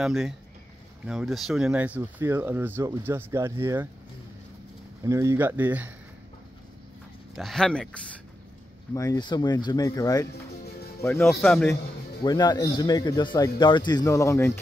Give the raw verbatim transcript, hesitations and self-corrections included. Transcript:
Family, now we're just showing you a nice little feel of the resort we just got here. You know, you got the the hammocks. Man, you're somewhere in Jamaica, right? But no, family, we're not in Jamaica, just like Dorothy is no longer in